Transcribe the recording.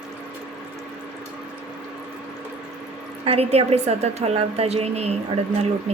આ રીતે આપણે સતત હલાવતા જઈને અડદના લોટને.